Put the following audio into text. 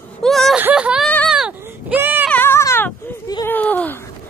Yeah! Yeah!